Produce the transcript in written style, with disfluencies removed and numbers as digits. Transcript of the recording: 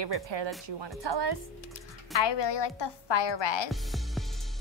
Favorite pair that you want to tell us? I really like the fire reds.